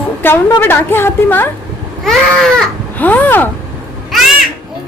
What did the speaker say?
কেমন ভাবে ডাকে হাতি মা? হ্যাঁ।